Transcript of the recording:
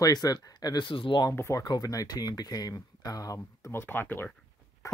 Place it, and this is long before COVID-19 became the most popular.